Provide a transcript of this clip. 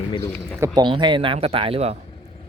ไม่รู้เหมือนกัน กระป๋องให้น้ำกระต่ายหรือเปล่า?